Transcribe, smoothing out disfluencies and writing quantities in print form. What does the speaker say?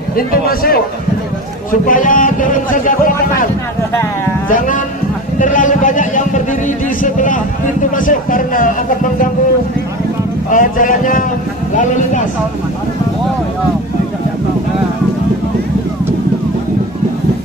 Pintu masuk supaya turun saja ke lapangan. Jangan terlalu banyak yang berdiri di sebelah pintu masuk karena akan mengganggu jalannya lalu lintas.